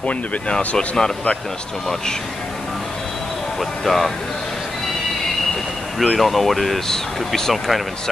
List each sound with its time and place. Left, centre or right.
0.0 s speech: left
0.7 s speech: centre
3.8 s speech: centre
5.9 s speech: centre